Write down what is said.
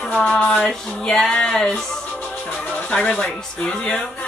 Gosh, yes. Sakura's like, excuse you?